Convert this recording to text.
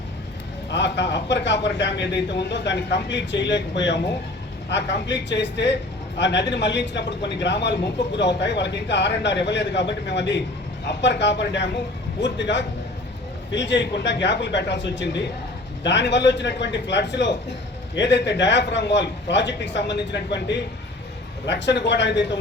ఆ upper copper dam ఏదైతే ఉందో దాన్ని కంప్లీట్ చేయలేకపోయాము. ఆ కంప్లీట్ చేస్తే ఆ నదిని మళ్లించినప్పుడు కొన్ని గ్రామాలు ముంపుకు గురవుతాయి. వాళ్ళకి ఇంకా R&R ఇవ్వలేదు కాబట్టి మేము అది upper copper dam పూర్తిగా ఫిల్ చేయకుండా గ్యాపులు పెట్టాల్సి వచ్చింది. దానివల్ల వచ్చినటువంటి ఫ్లడ్స్లో ఏదైతే డయాఫ్రామ్ వాల్ ప్రాజెక్టుకి సంబంధించినటువంటి రక్షణ గోడ ఏదైతే